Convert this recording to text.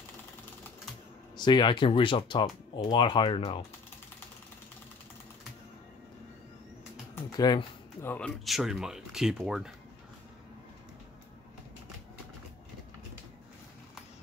See, I can reach up top a lot higher now. Okay, now let me show you my keyboard.